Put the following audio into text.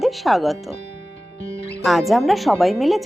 স্বাগত। আজ আমরা সবাই মিলে।